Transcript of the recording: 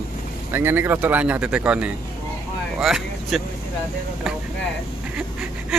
Nek ngene iki rada lanyah ditekoni. Wah. Istirahatnya rada oke.